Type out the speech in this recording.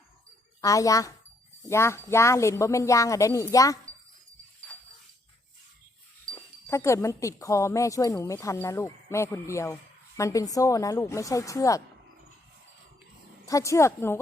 อายา ยา ยาเล่นบ่แม่นยางอะได้นี่ยา ถ้าเกิดมันติดคอแม่ช่วยหนูไม่ทันนะลูก แม่คนเดียว มันเป็นโซ่นะลูกไม่ใช่เชือก ถ้าเชือกหนู